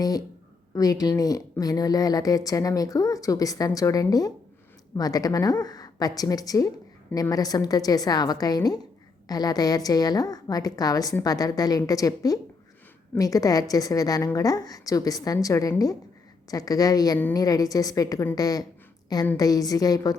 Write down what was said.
వీటిని మెనూలో ఎలా తెచ్చానో మీకు చూపిస్తాను చూడండి. మొదట మనం పచ్చిమిర్చి నిమ్మరసంతో చేసే ఆవకాయని ఎలా తయారు చేయాలో, వాటికి కావాల్సిన పదార్థాలు ఏంటో చెప్పి మీకు తయారు చేసే విధానం కూడా చూపిస్తాను చూడండి. చక్కగా ఇవన్నీ రెడీ చేసి పెట్టుకుంటే ఎంత ఈజీగా అయిపోతుంది.